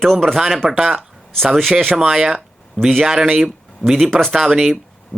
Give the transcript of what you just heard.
ഏറ്റവും പ്രധാനപ്പെട്ട സവിശേഷമായ വിചാരണയും വിധി പ്രസ്താവനയും.